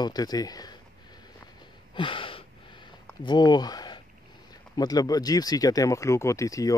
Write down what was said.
होते थे। वो मतलब अजीब सी कहते हैं मखलूक होती थी।